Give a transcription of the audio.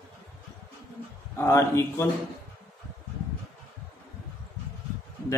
are equal.